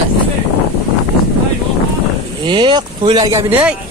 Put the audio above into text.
To'ylarga minay.